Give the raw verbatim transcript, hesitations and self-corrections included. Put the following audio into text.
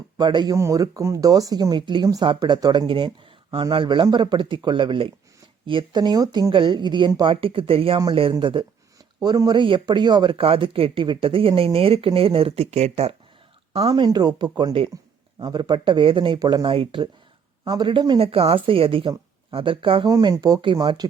வடையும் முறுக்கும் தோசையும் இட்லியும் சாப்பிடத் தொடங்கினேன். ஆனால் விளம்பரப்படுத்திக் கொள்ளவில்லை. எத்தனையோ திங்கள் இது என் பாட்டிக்கு தெரியாமல் இருந்தது. ஒரு முறை எப்படியோ அவர் காதுக்கு எட்டிவிட்டது. என்னை நேருக்கு நேர் நிறுத்தி கேட்டார். ஆம் என்று ஒப்புக்கொண்டேன். அவர் பட்ட வேதனை புலனாயிற்று. அவரிடம் எனக்கு ஆசை அதிகம். அதற்காகவும் என் போக்கை மாற்றி.